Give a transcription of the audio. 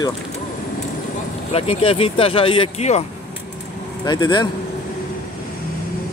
Ó. Pra quem quer vir em Itajaí aqui, ó. Tá entendendo?